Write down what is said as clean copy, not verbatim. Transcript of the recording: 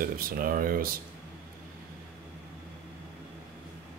Of scenarios.